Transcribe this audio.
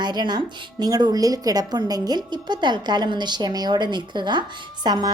കാരണം നിങ്ങളുടെ ഉള്ളിൽ കിടപ്പുണ്ടെങ്കിൽ ഇപ്പോൾ തൽക്കാലം ഒന്ന് ക്ഷമയോടെ നിൽക്കുക.